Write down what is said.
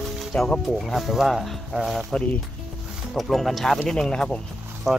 จะเอาเข้าปลูกนะครับ แต่ว่า พอดี ตกลงกันช้าไปนิดนึงนะครับผมก็